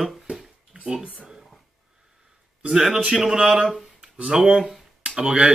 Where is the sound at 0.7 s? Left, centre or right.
Right.